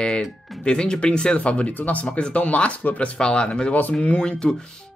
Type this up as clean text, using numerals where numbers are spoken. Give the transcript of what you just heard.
Desenho de princesa favorito. Nossa, uma coisa tão máscula pra se falar, né? Mas eu gosto muito.